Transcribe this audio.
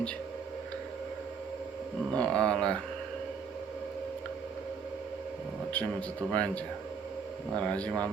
No ale zobaczymy, co to będzie. Na razie mamy.